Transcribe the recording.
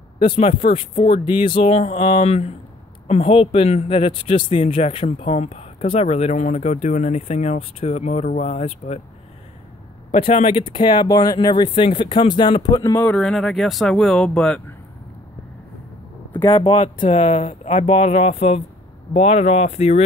This is my first Ford diesel. I'm hoping that it's just the injection pump, because I really don't want to go doing anything else to it motor-wise, but by the time I get the cab on it and everything, if it comes down to putting a motor in it, I guess I will. But the guy I bought it off the